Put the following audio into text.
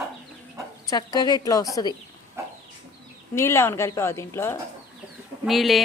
చక్కగా ఇట్లా వస్తుంది. నీళ్ళు ఏమైనా కలిపావా దీంట్లో? నీళ్ళు?